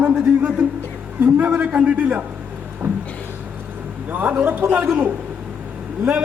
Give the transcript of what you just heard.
എന്റെ ജീവിതത്തിൽ ഇന്നേ വരെ കണ്ടിട്ടില്ല. ഞാൻ ഉറപ്പു നൽകുന്നു, ഇന്നേ.